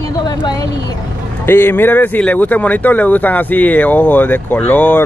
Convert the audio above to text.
Verlo a él y mire, ve si le gustan bonitos, le gustan así, ojos de color.